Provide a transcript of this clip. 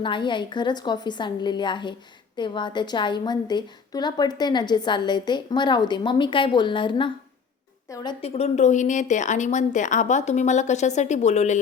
नाही आई, खरंच कॉफी सांडलेली आहे. तेव्हा त्याची आई म्हणते, तुला पटते ना जे चाललंय ते, मग राहू दे, मग मी काय बोलणार ना. तेवढ्यात तिकडून रोहिणी येते आणि म्हणते, आबा तुम्ही मला कशासाठी बोलवलेलं?